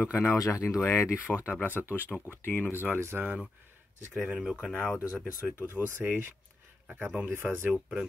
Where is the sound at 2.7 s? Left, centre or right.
Right.